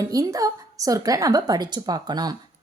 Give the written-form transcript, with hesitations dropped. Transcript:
இந்த சொற்களை நம்ம படித்து பார்க்கணும்.